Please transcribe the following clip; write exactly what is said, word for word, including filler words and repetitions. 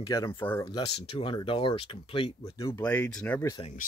Get them for less than two hundred dollars complete with new blades and everything.